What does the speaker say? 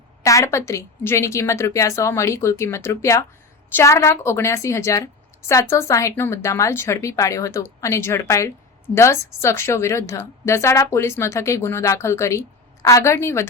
તાડપત્રી જેની કિંમત રૂપિયા 100 મળી કુલ કિંમત રૂપિયા 4,79,760નો મુદ્દામાલ ઝડપી પાડ્યો હતો અને ઝડપાયેલ 10 શખ્સો વિરુદ્ધ દસાડા પોલીસ મથકે ગુનો દાખલ કરી આગળની વધુ.